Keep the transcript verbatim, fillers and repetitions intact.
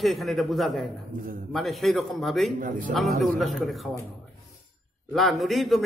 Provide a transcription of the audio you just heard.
এখানে এটা বোঝা যায় না, মানে সেই রকম ভাবেই আনন্দ উল্লাস করে খাওয়ানো হয়। লা নুরিদু।